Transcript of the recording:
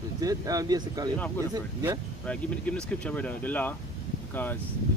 See it? Basically. You don't have to go further. Yeah? Right, give me the scripture, brother, the law, because